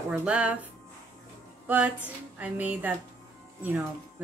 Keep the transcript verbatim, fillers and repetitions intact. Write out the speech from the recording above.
Were left, but I made that, you know,